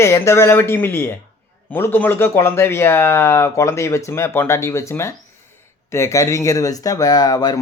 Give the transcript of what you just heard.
எந்த வேலை வெட்டியும் இல்லையே. முழுக்க முழுக்க குழந்தைய வச்சுமே பொண்டாட்டியை வச்சுமே கருவிங்கிறது வச்சு தான்.